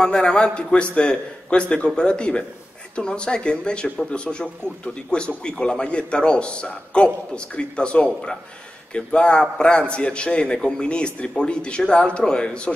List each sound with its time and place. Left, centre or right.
0.0 s speech: centre